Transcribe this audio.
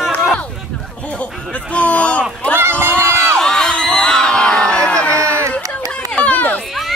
Let's go! Windows.